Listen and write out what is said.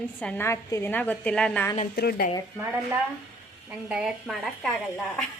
ಸಣ್ಣ ಆಗ್ತಿದ್ದೀನ ಗೊತ್ತಿಲ್ಲ. ನಾನಂತೂ ಡಯಟ್ ಮಾಡಲ್ಲ, ನಂಗೆ ಡಯಟ್ ಮಾಡೋಕ್ಕಾಗಲ್ಲ.